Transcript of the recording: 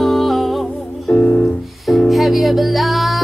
Have you ever loved?